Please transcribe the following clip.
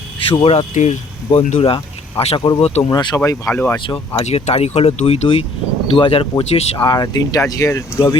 শুভরাত্রির বন্ধুরা, আশা করব তোমরা সবাই ভালো আছো। আজকের তারিখ হলো 2/2/2025 আর দিনটা আজকের রবি।